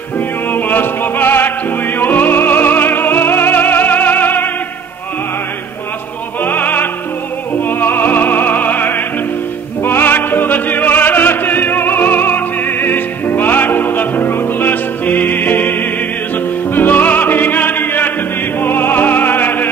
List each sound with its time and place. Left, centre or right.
0.5 s opera: left
2.0 s music: left
6.4 s music: left
16.7 s music: left